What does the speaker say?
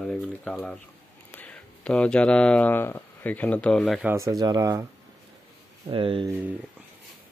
এগুলি কালার। তো যারা এখানে তো লেখা আছে, যারা এই।